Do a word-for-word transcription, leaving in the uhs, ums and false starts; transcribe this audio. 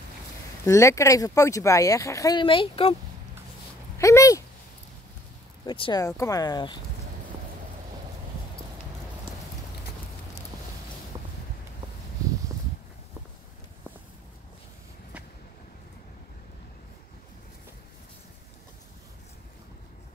Lekker even pootje bij, hè. Ga, gaan jullie mee? Kom. Ga je mee? Goed zo, kom maar.